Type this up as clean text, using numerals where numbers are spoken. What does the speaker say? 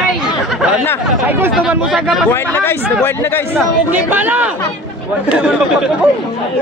Wala na. Ay gusto man mo sa Wild na guys, wild na guys. Okay pala.